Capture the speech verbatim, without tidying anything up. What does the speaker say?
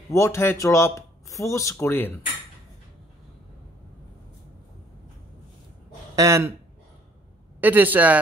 Water drop full screen. And it is a